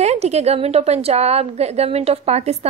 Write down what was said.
ठीक है, Government of Punjab, Government of Pakistan.